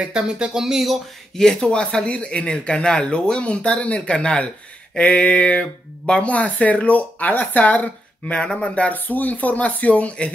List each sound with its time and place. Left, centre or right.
0.0 s speech: centre
1.3 s speech: centre; by 8.4 s left
8.4 s speech: centre